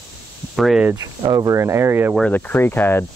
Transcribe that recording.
bridge over an area where the creek had